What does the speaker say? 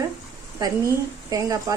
தண்ணி, தேங்காய் பால்.